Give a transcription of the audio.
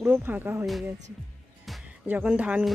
পুরো ফাঁকা হয়ে গেছে। যখন ধানগুলো।